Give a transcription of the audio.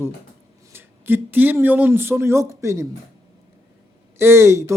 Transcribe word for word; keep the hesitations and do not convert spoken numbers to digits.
Gittiğim yolun sonu yok benim. Ey